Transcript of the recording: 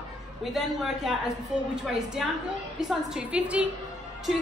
We then work out, as before, which way is downhill. This one's 250.